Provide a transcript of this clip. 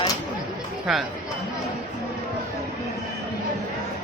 হ্যাঁ।